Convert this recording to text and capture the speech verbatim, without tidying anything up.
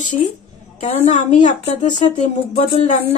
কেননা আমি আপনাদের সাথে মুগ বদল রান্না।